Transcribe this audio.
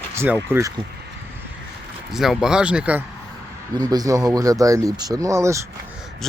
Зняв кришку, зняв багажника, він без нього виглядає ліпше. Ну, але ж вже.